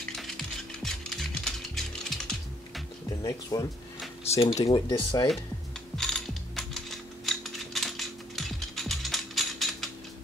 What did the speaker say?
So the next one, same thing with this side.